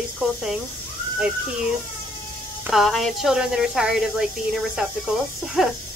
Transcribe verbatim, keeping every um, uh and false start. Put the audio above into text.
These cool things. I have keys. Uh, I have children that are tired of like being in receptacles.